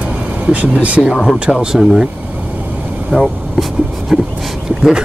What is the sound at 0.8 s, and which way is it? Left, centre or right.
Speech, right.